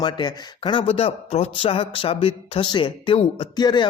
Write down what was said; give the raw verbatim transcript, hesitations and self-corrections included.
માટે ઘણા બધા પ્રોત્સાહક સાબિત થશે તેવું અત્યારે.